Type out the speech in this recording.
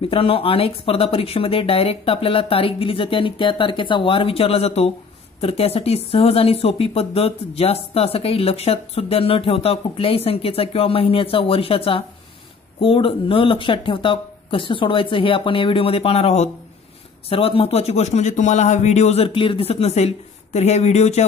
मित्रांनो, अनेक स्पर्धा परीक्षेमध्ये डायरेक्ट आपल्याला तारीख दिली जाते आणि त्या तारखेचा वार विचारला जातो. तर त्यासाठी सहज आणि सोपी पद्धत, जास्त असं काही लक्षात सुद्धा न ठेवता, कुठल्याही संख्येचा किंवा महिन्याचा, वर्षाचा कोड न लक्षात ठेवता कसं सोडवायचं हे आपण या व्हिडिओमध्ये पाहणार आहोत. सर्वात महत्त्वाची गोष्ट म्हणजे तुम्हाला हा व्हिडिओ जर क्लिअर दिसत नसेल तर ह्या व्हिडिओच्या